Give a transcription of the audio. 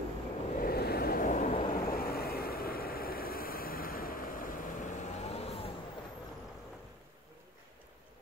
(no speech)